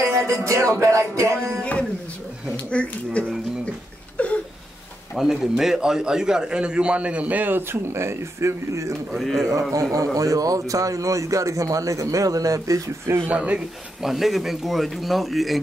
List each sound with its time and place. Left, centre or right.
0.0 s music: right
1.6 s a sound: centre
2.7 s speech: centre
4.2 s a sound: left
5.1 s a man's voice: centre; by 8.9 s right
9.1 s speech: centre
9.5 s a man's voice: right
9.9 s speech: right
13.3 s speech: centre
14.0 s speech: centre